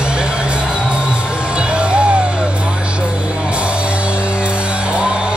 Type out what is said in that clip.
America is now under martial law. All